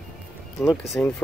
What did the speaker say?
Look, it's in.